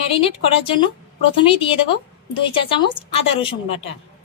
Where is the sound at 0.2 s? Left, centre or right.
Centre.